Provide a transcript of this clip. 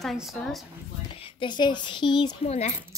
Downstairs. This is his money.